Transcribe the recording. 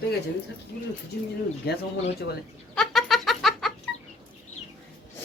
ঠিক আছে, আমি কি বললাম, খিচুড়ি গ্যাস অম্বল হচ্ছে বলে।